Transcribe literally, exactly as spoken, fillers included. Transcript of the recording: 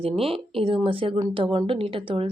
ಇದು ಮಸೆ ಗುಂಡು ತೊಗೊಂಡು ನೀಟಾಗಿ ತೊಳೆದು.